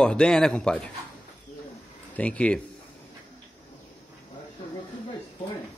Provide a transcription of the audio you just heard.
Ordenha, né, compadre? Tem que... Chegou tudo da Espanha.